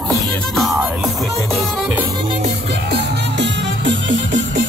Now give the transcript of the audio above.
Aquí está el que te despeluca.